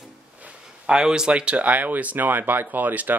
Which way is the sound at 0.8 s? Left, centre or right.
Centre.